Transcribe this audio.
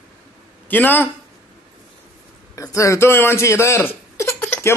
किन? यस्तो हेर त मान्छे, यता हेर। के?